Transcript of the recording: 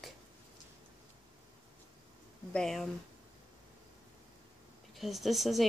Bam. Because this is a